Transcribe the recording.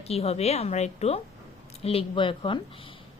কি হবে আমরা একটু লিখব এখন।